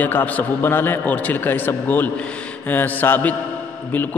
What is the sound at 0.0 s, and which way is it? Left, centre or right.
A man's voice, left.